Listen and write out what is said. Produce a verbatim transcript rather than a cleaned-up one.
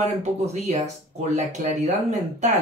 En pocos días con la claridad mental.